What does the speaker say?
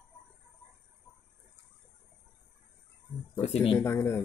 Ke sini.